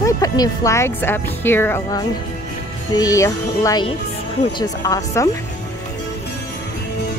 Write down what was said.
I put new flags up here along the lights, which is awesome.